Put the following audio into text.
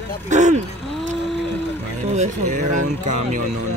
Todo eso un camión.